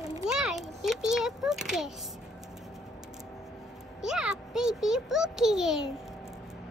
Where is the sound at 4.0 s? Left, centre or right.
Centre.